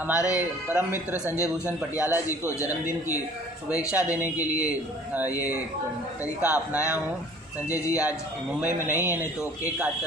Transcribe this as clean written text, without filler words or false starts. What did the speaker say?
हमारे परम मित्र संजय भूषण पटियाला जी को जन्मदिन की शुभेच्छा देने के लिए ये तरीका अपनाया हूँ। संजय जी आज मुंबई में नहीं है, नहीं तो केक काट कर।